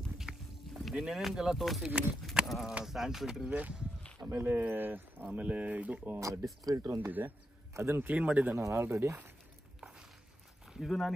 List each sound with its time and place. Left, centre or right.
0.2 s a sound: centre
0.9 s speech: centre
3.4 s speech: right
6.1 s speech: right
6.8 s speech: right
7.1 s speech: right
7.7 s speech: right
8.0 s speech: right
8.5 s speech: right
9.8 s walk: centre
10.7 s speech: centre